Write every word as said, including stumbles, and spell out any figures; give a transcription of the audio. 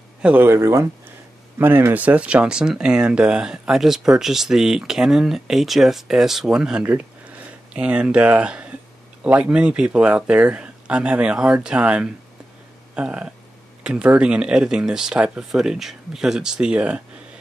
Hello everyone, my name is Seth Johnson, and uh, I just purchased the Canon H F S one hundred, and uh, like many people out there, I'm having a hard time uh, converting and editing this type of footage because it's the uh,